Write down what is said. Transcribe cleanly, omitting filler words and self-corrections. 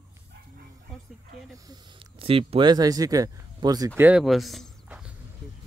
Por si quiere, pues. Sí, pues, ahí sí que, por si quiere, pues.